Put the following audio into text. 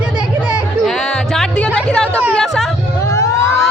হ্যাঁ, ঝাড় দিয়ে দেখি দাও তো পিয়াসা।